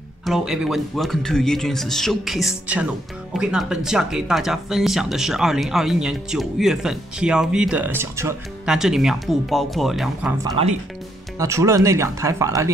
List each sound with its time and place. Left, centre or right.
0.2 s speech: centre
10.4 s speech: right
11.3 s speech: centre